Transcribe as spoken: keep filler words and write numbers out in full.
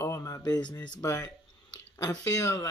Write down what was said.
All my business, but I feel